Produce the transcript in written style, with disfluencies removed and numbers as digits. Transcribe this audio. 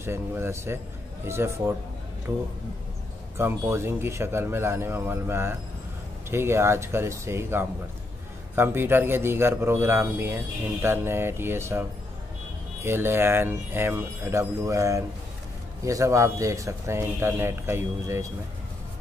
हुसैन की मदद से इसे फ़ोटो कंपोजिंग की शक्ल में लाने में अमल में आया। ठीक है, आजकल इससे ही काम करते हैं। कंप्यूटर के दीगर प्रोग्राम भी हैं, इंटरनेट, ये सब, LAN, MWN, ये सब आप देख सकते हैं। इंटरनेट का यूज़ है इसमें।